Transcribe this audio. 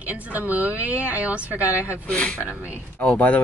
Into the movie, I almost forgot I had food in front of me. Oh, by the way.